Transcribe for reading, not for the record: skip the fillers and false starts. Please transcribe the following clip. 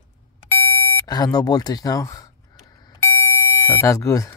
I have no voltage now, so that's good.